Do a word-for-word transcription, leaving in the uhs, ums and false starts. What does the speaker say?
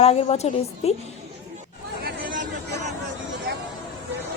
আগের বছর এসেছি।